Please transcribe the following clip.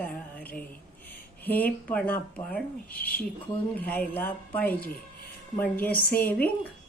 रे, हे पण आपण शिकून घ्यायला पाहिजे. म्हणजे सेविंग.